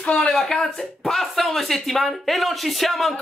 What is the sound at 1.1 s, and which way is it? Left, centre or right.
A woman's voice, centre.